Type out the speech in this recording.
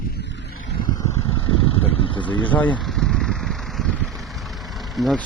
Так, Вітя заїжджає. Дальше.